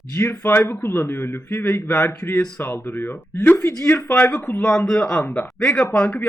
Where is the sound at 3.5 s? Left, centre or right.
Left.